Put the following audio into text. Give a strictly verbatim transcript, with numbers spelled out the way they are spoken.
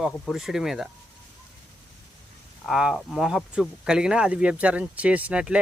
ఒక పురుషుడి మీద ఆ మోహపు చూపు కలిగిన అది వ్యభిచారం చేసినట్లే.